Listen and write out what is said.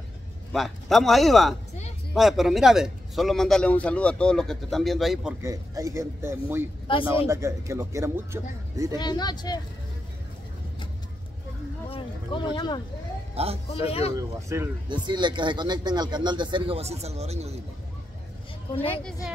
Va, estamos ahí, va. Sí. Vaya, pero mira, ve, solo mandarle un saludo a todos los que te están viendo ahí porque hay gente muy buena onda que los quiere mucho. Buenas noches. ¿Cómo se llama? ¿Ah? ¿Cómo se llama? Sergio Basil. Decirle que se conecten al canal de Sergio Basil Salvadoreño, dile. Conéctese.